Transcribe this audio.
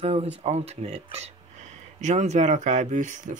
So his ultimate. Jean's Battlecry boosts the